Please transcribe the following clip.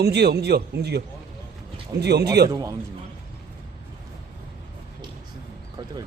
움직여, 움직여, 움직여, 움직여, 움직여. 앞이 너무 안 움직이네. 갈 데가.